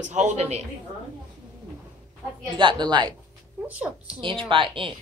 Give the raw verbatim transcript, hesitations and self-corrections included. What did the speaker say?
Was holding it. You got to like inch by inch.